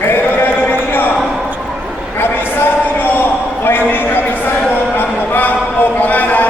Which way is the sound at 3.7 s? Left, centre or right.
Left.